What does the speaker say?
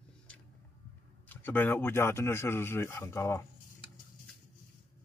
这边的物价真的确实是很高啊。